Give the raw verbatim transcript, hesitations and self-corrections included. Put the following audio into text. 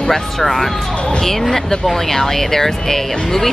Restaurant in the bowling alley. There's a movie